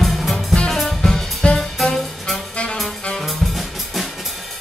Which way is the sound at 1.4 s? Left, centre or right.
Left.